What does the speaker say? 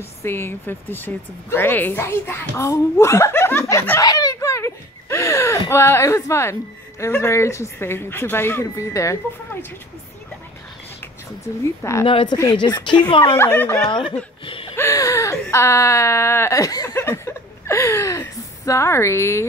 Seeing 50 Shades of Grey. Don't say that. Oh. It's already recording. Well, it was fun. It was very interesting. Too bad you couldn't be there. People from my church will see that. So delete that. No, it's okay. Just keep on, Loribelle. Sorry.